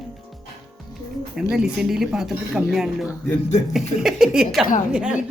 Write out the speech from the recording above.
എന്താ ലിസന്റിയിൽ പാത്രത്തിൽ കമ്മിയാണല്ലോ. എന്ത്? കമ്മിയാണ്.